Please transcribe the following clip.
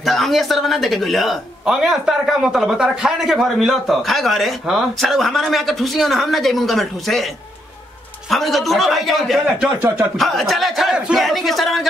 त अंगे सरवा ना देखे गइल। अंगे तार का मतलब तार खाए नहीं के घर मिलत। खाए घरे? हाँ। सर हमारा में आके ठुसी ना, हम ना जाई उनका में ठुसे। हमनी के दोनों भाई जाई। चल चल चल चल। हां चले चल, यानी कि सरवन।